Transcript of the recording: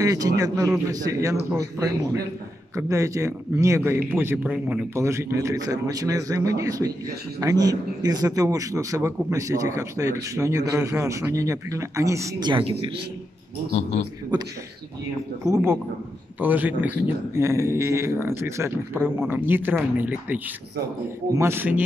Эти неоднородности, я назвал их праймоны, когда эти нега- и позипраймоны, положительные и отрицательные, начинают взаимодействовать, они из-за того, что совокупность этих обстоятельств, что они дрожат, что они неопределены, они стягиваются. Вот клубок положительных и отрицательных праймонов, нейтральный электрический, массы не